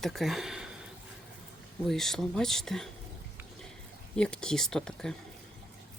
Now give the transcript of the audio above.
Таке вийшло, бачите? Як тісто таке.